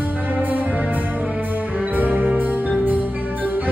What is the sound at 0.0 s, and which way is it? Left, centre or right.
Music, right.